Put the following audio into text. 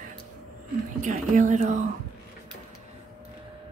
You got your little